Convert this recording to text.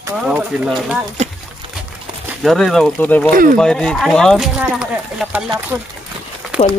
Okay lang. Jari raw to na mga bay di kuan. Ilapalapod.